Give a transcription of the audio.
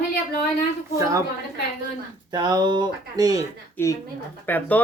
ให้เรียบร้อยนะทุกคนก่อนจะแปะเงิน จะเอานี่อีก8ต้น